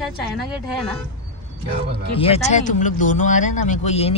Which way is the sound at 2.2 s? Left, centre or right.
Centre.